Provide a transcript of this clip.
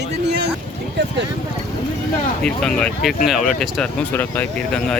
பீர்க்கங்காய், பீர்க்கங்காய் அவ்வளோ டேஸ்ட்டாக இருக்கும். சுரக்காய், பீர்க்கங்காய்.